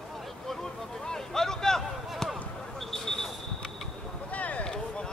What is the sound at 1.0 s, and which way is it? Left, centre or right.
Vehicle, centre.